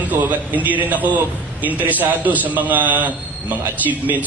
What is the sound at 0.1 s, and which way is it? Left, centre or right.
A man's voice, right.